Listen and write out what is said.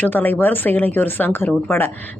தலைவர் சேலையூர் சங்கர் உட்பட.